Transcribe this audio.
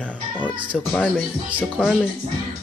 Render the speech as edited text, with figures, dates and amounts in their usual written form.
Oh, it's still climbing, still climbing.